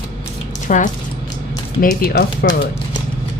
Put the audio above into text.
Trust, make the effort.